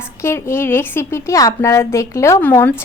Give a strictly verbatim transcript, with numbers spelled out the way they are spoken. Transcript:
আজকের এই রেসিপিটি আপনারা দেখলেও মন।